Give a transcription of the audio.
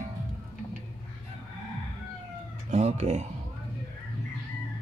Okay.